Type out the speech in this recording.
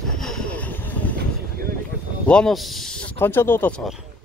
Ланос канча деп атасыңар?